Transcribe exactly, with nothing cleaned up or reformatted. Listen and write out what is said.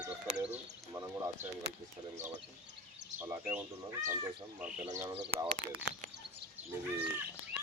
వస్తలేరు, మనం కూడా ఆశ్రయం కల్పిస్తలేము కాబట్టి వాళ్ళు అటే ఉంటున్నారు. సంతోషం, మన తెలంగాణలోకి రావట్లేదు. మీది.